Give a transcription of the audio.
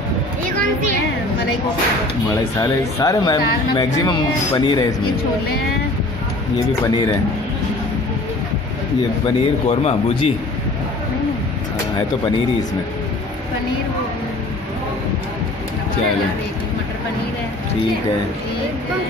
ये कौन सी है? मलाई कोफ्ता। मलाई सारे सारे मैक्सिमम पनीर है इसमें। ये छोले हैं। ये भी पनीर है। ये पनीर कोरमा भुजी है तो पनीर ही इसमें। पनीर चलो। मटर पनीर है। ठीक है। एकदम।